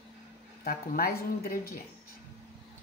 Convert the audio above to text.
Tá com mais um ingrediente.